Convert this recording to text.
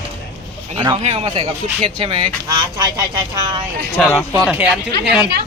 อันนี้เขาให้เอามาใส่กับชุดเพชรใช่ไหม ใช่ใช่ใช่ใช่ ใช่เหรอ ปลอกแขนชุดเพชร นะ